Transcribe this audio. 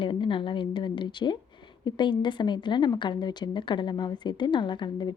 வந்து நல்லா வெந்து வந்துருச்சு. இப்போ இந்த சமயத்தில் நம்ம கலந்து வச்சுருந்த கடலை மாவு சேர்த்து நல்லா கலந்து விட்டு.